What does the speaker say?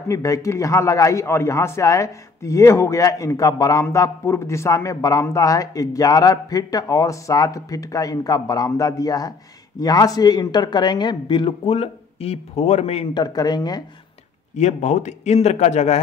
अपनी व्हीकल यहाँ लगाई और यहाँ से आए तो ये हो गया इनका बरामदा। पूर्व दिशा में बरामदा है, 11 फीट और 7 फीट का इनका बरामदा दिया है। यहाँ से इंटर करेंगे, बिल्कुल E4 में इंटर करेंगे। ये बहुत इंद्र का जगह है।